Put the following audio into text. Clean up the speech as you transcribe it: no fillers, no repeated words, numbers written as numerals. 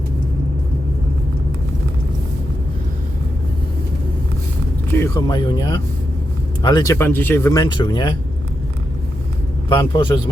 Cicho, Majunia. Ale cię pan dzisiaj wymęczył, nie? Pan poszedł z